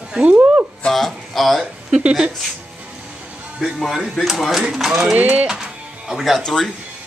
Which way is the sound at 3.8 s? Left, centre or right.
Centre.